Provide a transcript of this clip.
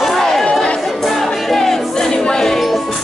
Providence anyway.